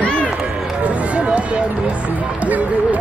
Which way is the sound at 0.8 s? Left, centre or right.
Right.